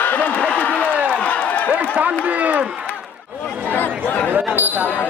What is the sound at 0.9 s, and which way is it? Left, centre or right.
Run, right.